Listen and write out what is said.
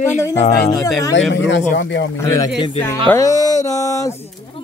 Cuando vino a Estados Unidos, La imaginación, viejo mío. A ver, ¿a quién tiene? Buenas.